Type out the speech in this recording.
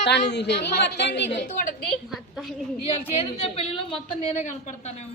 మొత్తం గుర్తు ఉంటుంది. ఇవాళ చేసిన పెళ్లిలో మొత్తం నేనే కనపడతాను.